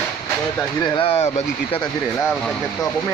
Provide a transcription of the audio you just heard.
Saya tak serius lah. Bagi kita tak serius lah. Pasal kita tahu.